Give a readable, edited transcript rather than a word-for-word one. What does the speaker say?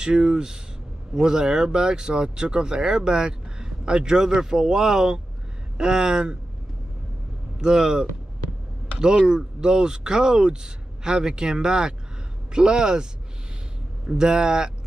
Issues with the airbag, so I took off the airbag. I drove it for a while, and those codes haven't came back. Plus that.